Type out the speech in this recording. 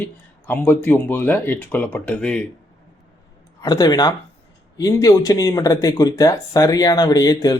59இல் ஏற்றுக்கொள்ளப்பட்டது. அடுத்த வினா, இந்திய உச்சநீதிமன்றத்தை குறித்த சரியான விடையை.